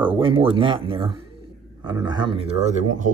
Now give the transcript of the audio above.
Are way more than that in there. I don't know how many there are. They won't hold.